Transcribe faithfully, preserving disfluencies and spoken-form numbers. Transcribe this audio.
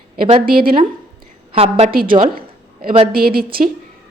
এবার দিয়ে দিলাম হাফ বাটি জল। এবার দিয়ে দিচ্ছি।